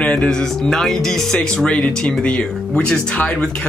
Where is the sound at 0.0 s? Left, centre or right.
Centre.